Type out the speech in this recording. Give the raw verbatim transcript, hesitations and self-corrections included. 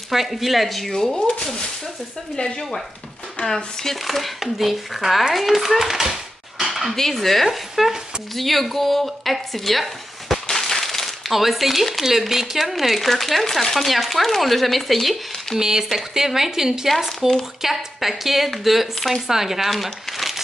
Pain Villaggio, comme ça, c'est ça, Villaggio, ouais. Ensuite, des fraises, des œufs, du yogourt Activia. On va essayer le bacon Kirkland, c'est la première fois, là, on l'a jamais essayé, mais ça coûtait vingt et une piastres pour quatre paquets de cinq cents grammes.